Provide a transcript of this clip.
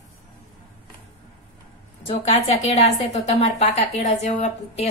જો કાચા કેળા હશે તો તમારે પાકા કેળા જેવો ટેસ્ટ.